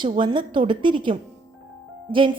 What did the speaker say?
ചുവന്ന് തൊടുത്തിരിക്കും.